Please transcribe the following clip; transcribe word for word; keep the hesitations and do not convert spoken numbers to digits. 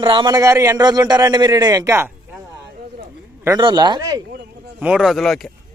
రామన్న గారు ఎన్ని రోజులు ఉంటారండి మీరు ఈడ ఇంకా? రెండు రోజులా? మూడు రోజులు, ఓకే.